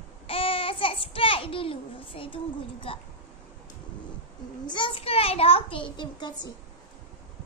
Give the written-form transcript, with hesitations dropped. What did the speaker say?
Subscribe dulu. Saya tunggu juga. Subscribe dah. Okey, terima kasih.